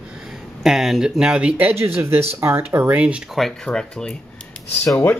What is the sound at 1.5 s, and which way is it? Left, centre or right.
Speech, right.